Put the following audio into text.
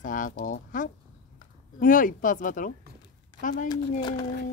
朝ごはん。うわ、いっぱい集まったの。かわいいね。